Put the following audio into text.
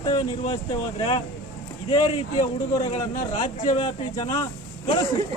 ಕರ್ತವ್ಯ ನಿರ್ವಹಿಸ್ತೇ ಹೋದ್ರೆ ಇದೇ ರೀತಿಯ ಉಡುಗೊರೆಗಳನ್ನ ರಾಜ್ಯವ್ಯಾಪಿ ಜನ ಕಳಿಸಿ.